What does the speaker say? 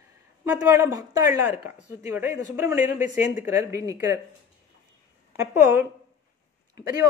மற்றவாள்லாம் பக்தாள்லாம் இருக்கா சுற்றி விட. இந்த சுப்பிரமணியரும் போய் சேர்ந்துக்கிறார் அப்படின்னு நிற்கிறார். அப்போது பெரியவா.